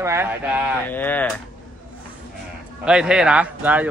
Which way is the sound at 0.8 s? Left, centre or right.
Centre.